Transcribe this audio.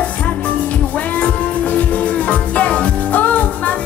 Tell me when. Yeah, oh my.